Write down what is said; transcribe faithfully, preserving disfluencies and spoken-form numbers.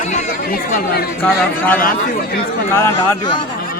కాదా కాదా కాదంట ఆర్డీఓ.